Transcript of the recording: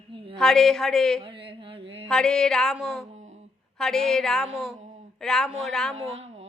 Hare Hare, Hare Ram Hare Ram Ram Ram.